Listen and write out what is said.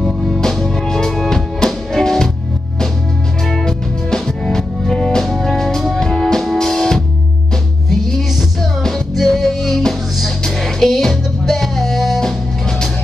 These summer days in the back.